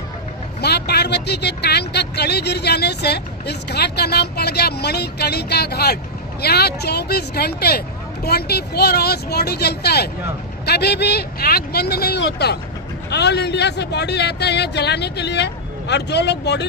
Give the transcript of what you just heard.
माँ पार्वती के कान का कड़ी गिर जाने से इस घाट का नाम पड़ गया मणिकर्णिका घाट। यहाँ 24 घंटे 24 आवर्स बॉडी जलता है, कभी भी आग बंद नहीं होता। ऑल इंडिया से बॉडी आता है यहाँ जलाने के लिए, और जो लोग बॉडी।